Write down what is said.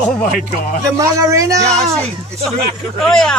Oh my God. The Macarena! Yeah, actually, it's true. Oh yeah.